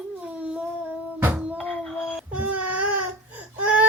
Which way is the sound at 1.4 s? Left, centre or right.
Centre.